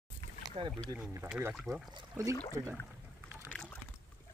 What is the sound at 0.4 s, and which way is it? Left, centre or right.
Rowboat, right.